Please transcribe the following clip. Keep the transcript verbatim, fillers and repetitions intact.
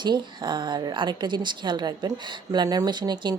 আর আরেকটা জিনিস খেয়াল রাখবেন, ব্লেন্ডার মেশিনে কিন্তু।